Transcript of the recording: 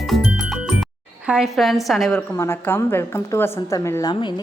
Hi friends, அனைவருக்கும் வணக்கம். Welcome to Vasantham Illam.